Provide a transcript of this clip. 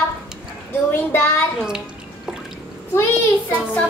Doing that? No. Please, that's